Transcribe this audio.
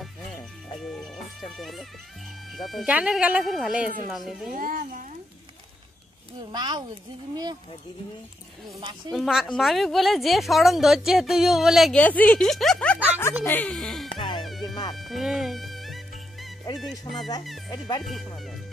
হ্যাঁ, আজ অনুষ্ঠানটা হলো। গানের গালা ফির ভালোই আছে মামি। মামি বলে যে সরম ধরছে তুইও বলে গেছিস। হ্যাঁ, মার এটি শোনা যায়, এটি বাড়িতেই শোনা যায়।